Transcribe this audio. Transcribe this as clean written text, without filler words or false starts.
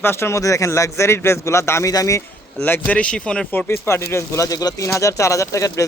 পাঁচটার মধ্যে দেখেন লাক্সারি ড্রেসগুলো, দামি দামি লাক্সারি শিফনের 4 পিস পার্টি ড্রেসগুলো, যেগুলো 3000 4000 টাকার ড্রেস।